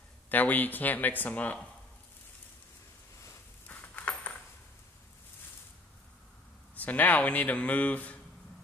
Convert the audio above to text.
That way you can't mix them up. So now we need to move